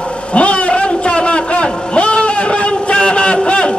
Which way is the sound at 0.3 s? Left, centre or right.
Left.